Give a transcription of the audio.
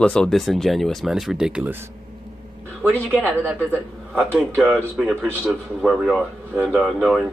Are so disingenuous, man. It's ridiculous. What did you get out of that visit? I think just being appreciative of where we are and knowing.